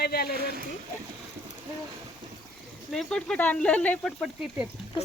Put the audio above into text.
बॅलरवरती लय पटपट आणलं, लय पटपट पिते.